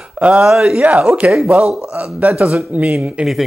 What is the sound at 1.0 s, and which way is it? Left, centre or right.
Speech, right.